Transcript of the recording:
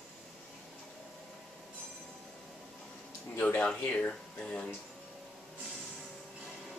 You can go down here and